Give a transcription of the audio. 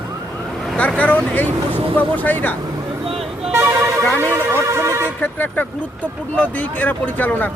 তার কারণ এই পশু ব্যবসায়ীরা গ্রামীণ অর্থনীতির ক্ষেত্রে একটা গুরুত্বপূর্ণ দিক এরা পরিচালনা।